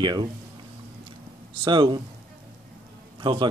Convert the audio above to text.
So, hopefully.